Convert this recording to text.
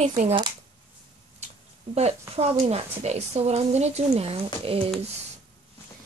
Anything up, but probably not today. So what I'm going to do now is